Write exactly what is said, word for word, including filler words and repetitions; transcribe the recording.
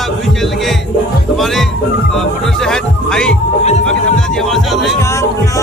Channel के हमारे producer head भाई बाकी जी हमारे साथ हैं।